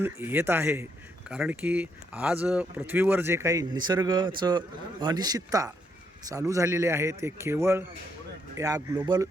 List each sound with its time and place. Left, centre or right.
0.0 s speech: centre